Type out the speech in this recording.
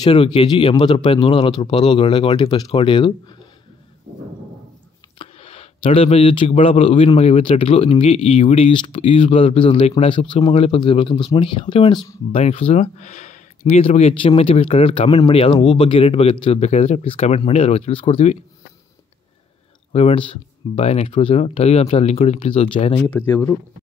KG 80 ರೂಪಾಯಿ 140 ರೂಪಾಯಿ ಒಳ್ಳೆ quality, first quality ಇದು. ನೋಡಿ, ಇದು ಚಿಕ್ಕಬಳ್ಳಾಪುರ ಹೂವಿನ ಬಗ್ಗೆ ಇವತ್ತು ರೇಟ್ಗಳು. ನಿಮಗೆ ಈ ವಿಡಿಯೋ ಯೂಸ್ಫುಲ್ ಆದರೆ ಪ್ಲೀಸ್ ಒಂದು ಲೈಕ್ ಮಾಡಿ, ಸಬ್ಸ್ಕ್ರೈಬ್ ಮಾಡಿ, ಪಕ್ಕದ bell press ಮಾಡಿ. Okay friends, bye. Next ನಿಮಗೆ ಇದ್ರ ಬಗ್ಗೆ ಹೆಚ್ಚಿನ ಮಾಹಿತಿ ಬೇಕಾದ್ರೆ ಕಾಮೆಂಟ್ ಮಾಡಿ. ಯಾವುದೋ ಹೂ ಬಗ್ಗೆ ರೇಟ್ ಬಗ್ಗೆ ಬೇಕಾದರೆ ಪ್ಲೀಸ್ ಕಾಮೆಂಟ್ ಮಾಡಿ, ಅದ್ರ ಬಗ್ಗೆ ತಿಳಿಸ್ಕೊಡ್ತೀವಿ. Okay friends, bye. Next Telegram channel link please join ಆಗಿ ಪ್ರತಿಯೊಬ್ಬರು.